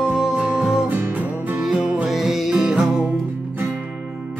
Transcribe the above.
On your way home.